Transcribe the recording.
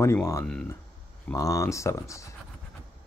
21. Come on, sevens.